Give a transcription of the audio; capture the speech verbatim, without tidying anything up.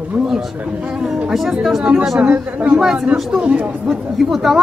Ну нечего. А сейчас потому что Леша, ну, понимаете, ну что, вот его талант.